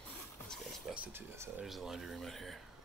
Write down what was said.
This guy's busted too. So there's a laundry room out here.